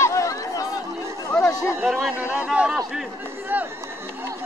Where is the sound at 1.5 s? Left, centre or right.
Left.